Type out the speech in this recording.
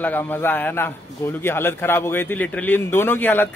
लगा, मजा आया ना? गोलू की हालत खराब हो गई थी लिटरली, इन दोनों की हालत।